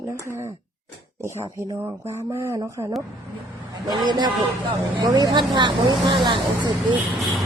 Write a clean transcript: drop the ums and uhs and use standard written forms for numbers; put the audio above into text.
นะคะ นี่ค่ะพี่น้องพามาเนาะค่ะเนาะ บ่มีแนวผูกบ่มีพันธะบ่มีภาระจังซี่ติ